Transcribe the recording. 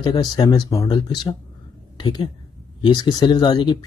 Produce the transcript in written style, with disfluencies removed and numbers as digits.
जाएगा same as model picture, ठीक है। ये इसकी स्लीव्स आ जाएगी।